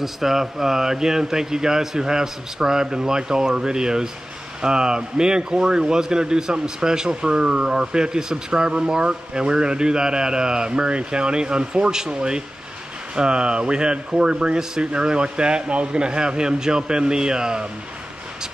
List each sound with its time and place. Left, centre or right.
0.0 s speech: centre